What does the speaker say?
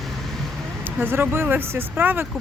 Зробили всі справи.